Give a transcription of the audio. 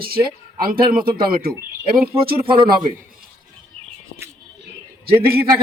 এসছে আংটার মতন টমেটো এবং প্রচুর ফলন হবে। যেদিকে।